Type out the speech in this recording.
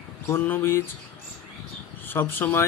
কোনো বীজ সবসময়।